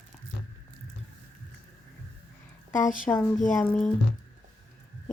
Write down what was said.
তার সঙ্গে আমি।